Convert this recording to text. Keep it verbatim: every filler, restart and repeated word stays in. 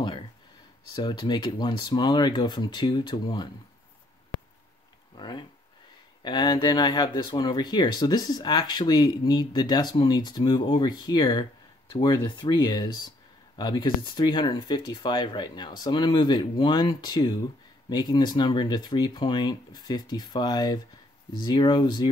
So to make it one smaller, I go from two to one. All right. And then I have this one over here. So this is actually need the decimal needs to move over here to where the three is, uh, because it's three hundred fifty-five right now. So I'm gonna move it one, two, making this number into three point five five zero zero.